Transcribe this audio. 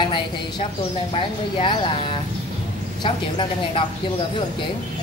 Hàng này thì shop tôi đang bán với giá là 6.500.000 đồng, chưa bao gồm phí vận chuyển.